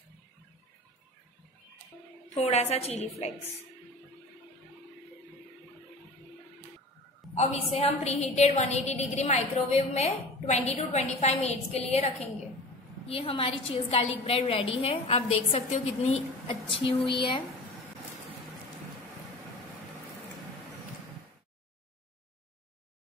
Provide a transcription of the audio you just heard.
थोड़ा सा chilli flakes. अब इसे हम preheated 180 degree microwave में 20 to 25 minutes के लिए रखेंगे। ये हमारी चीज़ garlic bread ready है। आप देख सकते हो कितनी अच्छी हुई है।